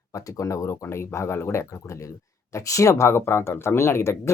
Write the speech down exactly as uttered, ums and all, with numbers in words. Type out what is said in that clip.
పత్తికొండ, ఉరవకొండ ఈ భాగాల్లో కూడా ఎక్కడ కూడా లేదు. దక్షిణ భాగ ప్రాంతాలు తమిళనాడుకి దగ్గర.